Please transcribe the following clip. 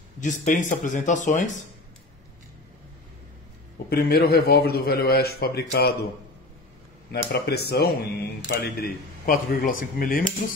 Dispensa apresentações. O primeiro revólver do Velho Oeste fabricado, né, para pressão em calibre 4,5 mm.